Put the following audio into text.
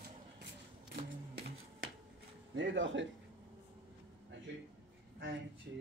نه داخل.